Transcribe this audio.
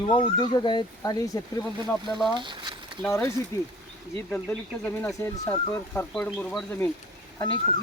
युवा उद्योजक आहेत आणि शेतकरी बंधूंना आपल्याला नारळ शेती, जी दलदलीयुक्त जमीन असेल, शारपड, खारपड, मुरबाड जमीन आणि कुठली.